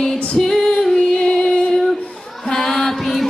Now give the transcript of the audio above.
To you. Happy.